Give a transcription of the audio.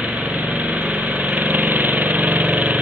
(no speech)